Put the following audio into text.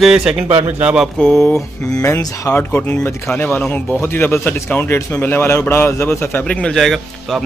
Second part में जनाब आपको mains hard cotton में दिखाने वाला हूँ। बहुत ही ज़बरदस्त डिस्काउंट रेट्स में मिलने वाला है और बड़ा ज़बरदस्त फैब्रिक मिल जाएगा। तो आप।